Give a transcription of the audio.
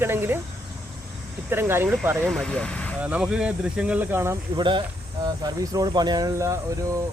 ആണെങ്കിൽ ഇത്തരം കാര്യങ്ങൾ പറയാൻ മതിയാവും. നമുക്ക് ദൃശ്യങ്ങളിൽ കാണാം, ഇവിടെ സർവീസ് റോഡ് പണിയാനുള്ള ഒരു